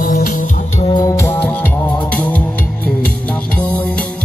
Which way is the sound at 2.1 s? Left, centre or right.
Centre.